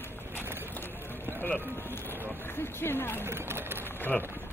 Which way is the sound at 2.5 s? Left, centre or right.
Left.